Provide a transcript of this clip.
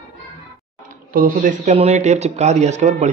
तो दोस्तों देख सकते हैं उन्होंने ये टेप चिपका दिया इसके बाद।